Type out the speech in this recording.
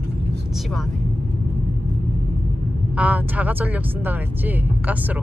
집 안에. 아, 자가전력 쓴다 그랬지? 가스로.